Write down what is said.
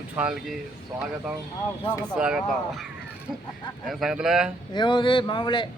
ఛానల్కి స్వాగతం, సుస్వాగతం. ఏం సంగతులే? ఏముంది, మామూలే.